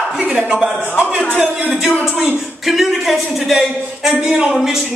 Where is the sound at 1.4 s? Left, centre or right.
Right.